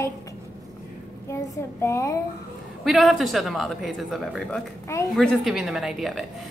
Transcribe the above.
Like, there's a bed. We don't have to show them all the pages of every book. We're just giving them an idea of it.